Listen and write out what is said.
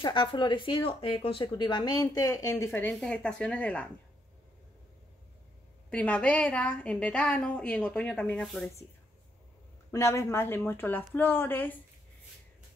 Ha florecido consecutivamente en diferentes estaciones del año. Primavera, en verano y en otoño también ha florecido. Una vez más les muestro las flores.